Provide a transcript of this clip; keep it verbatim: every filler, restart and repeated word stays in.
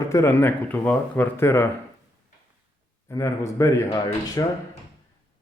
Квартира не кутова, квартира енергозберігаюча.